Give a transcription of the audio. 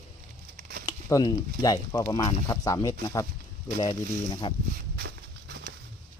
ต้นใหญ่พอประมาณนะครับ3 เมตรนะครับ ดูแลดีๆนะครับ